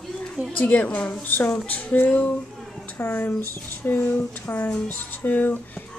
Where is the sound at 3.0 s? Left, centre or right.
Left.